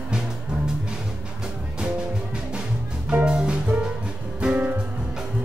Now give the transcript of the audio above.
(no speech)